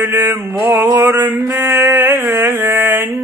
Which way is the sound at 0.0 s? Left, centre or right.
Right.